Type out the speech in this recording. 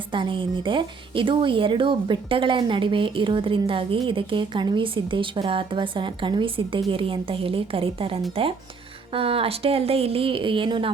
ದೇವಸ್ಥಾನ ಏನಿದೆ, ಇದು ಎರಡು ಬೆಟ್ಟಗಳ ನಡುವೆ ಇರೋದ್ರಿಂದಾಗಿ ಇದಕ್ಕೆ ಕಣವಿ ಸಿದ್ದೇಶ್ವರ ಅಥವಾ ಕಣವಿ ಸಿದ್ಧಗೇರಿ ಅಂತ ಹೇಳಿ ಕರೀತಾರಂತೆ. ಅಷ್ಟೇ ಅಲ್ಲದೆ ಇಲ್ಲಿ ಏನು ನಾವು.